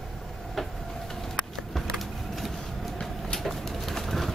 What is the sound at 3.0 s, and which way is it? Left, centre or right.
Bird, centre.